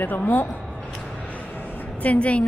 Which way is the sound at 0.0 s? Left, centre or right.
Left.